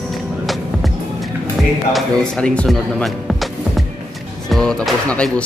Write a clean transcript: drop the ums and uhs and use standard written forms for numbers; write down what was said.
So, sa ating sunod naman. So, tapos na kay boss.